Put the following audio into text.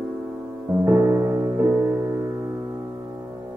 (no speech)